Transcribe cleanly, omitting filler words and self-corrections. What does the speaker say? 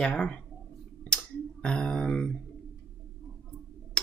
Jaar.